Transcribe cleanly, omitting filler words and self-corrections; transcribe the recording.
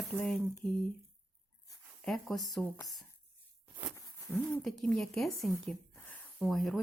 Тепленький. Екосокс. Такі м'якесенькі. Ой,